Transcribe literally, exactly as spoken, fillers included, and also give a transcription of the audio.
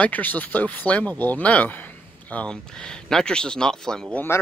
Nitrous is so flammable. No, um, nitrous is not flammable. Matter